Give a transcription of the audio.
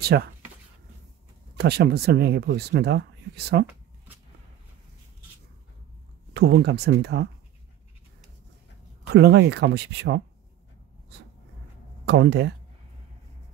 자, 다시 한번 설명해 보겠습니다. 여기서 두 번 감습니다. 헐렁하게 감으십시오. 가운데.